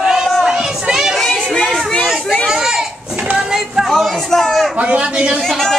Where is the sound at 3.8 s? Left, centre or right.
Centre.